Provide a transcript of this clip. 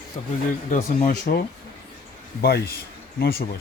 তারপরে যে এটা আছে 922, 922।